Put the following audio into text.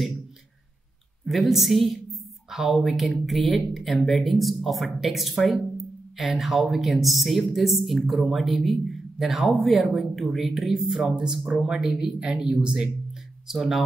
We will see how we can create embeddings of a text file and how we can save this in ChromaDB, then how we are going to retrieve from this ChromaDB and use it. So now